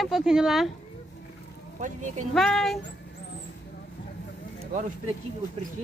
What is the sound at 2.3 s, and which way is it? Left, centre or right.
Speech, centre.